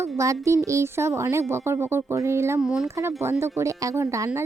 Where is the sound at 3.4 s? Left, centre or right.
Right.